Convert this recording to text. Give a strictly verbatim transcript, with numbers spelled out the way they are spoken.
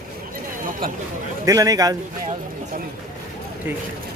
Local. दिलं नाही का आज? ठीक.